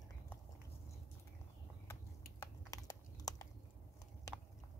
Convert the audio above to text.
(no speech)